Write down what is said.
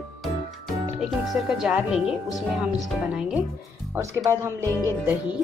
एक मिक्सर का जार लेंगे, उसमें हम इसको बनाएंगे। और उसके बाद हम लेंगे दही।